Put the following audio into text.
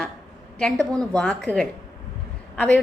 രണ്ട് മൂന്ന് വാക്കുകൾ അവയുടെ.